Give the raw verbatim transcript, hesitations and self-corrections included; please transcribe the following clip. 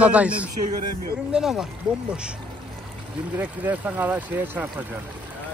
Bir şey göremiyorum. Önümde ne var? Bomboş. Dimdirek gidersen ala şeye çarpacaksın.